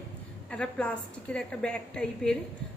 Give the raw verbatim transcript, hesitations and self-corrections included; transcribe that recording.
একটা প্লাস্টিকের একটা ব্যাগ টাইপের।